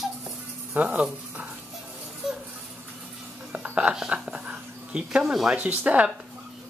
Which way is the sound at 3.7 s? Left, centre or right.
Centre.